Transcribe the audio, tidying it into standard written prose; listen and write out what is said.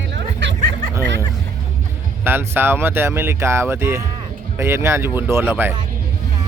เออ หลานสาวมาแต่อเมริกาว่าติไปเฮ็ดงานอยู่พุ่นโดนแล้วไป